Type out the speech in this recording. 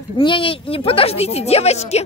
Не, подождите, девочки.